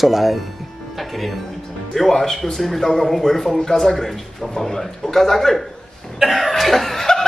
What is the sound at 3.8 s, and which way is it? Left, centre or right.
A man's voice, centre.